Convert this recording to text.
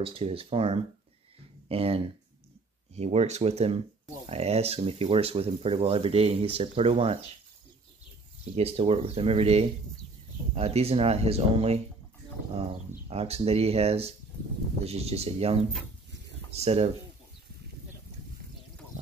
To his farm, and he works with him. I asked him if he works with him pretty well every day, and he said pretty much. He gets to work with him every day. These are not his only oxen that he has. This is just a young set of